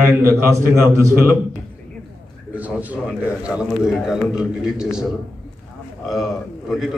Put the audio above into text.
And casting of this film. ఈ సంవత్సరం అంటే చాలా మంది క్యాలెండర్ డిలీట్ చేశారు. 20.